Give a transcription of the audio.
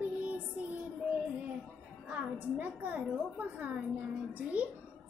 ही सीले हैं, आज न करो बहाना जी।